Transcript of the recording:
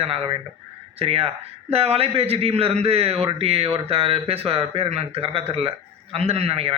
தான் ஆக வேண்டும். சரியா? இந்த வலைப்பேச்சு டீம்லேருந்து ஒருத்தர் பேசுவார், பேர் எனக்கு கரெக்டாக தெரில, அந்தனன்னு நினைக்கிறேன்.